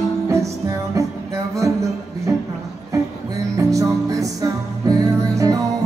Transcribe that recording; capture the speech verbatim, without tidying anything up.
This town, never look behind. When the trumpet sound, there is no.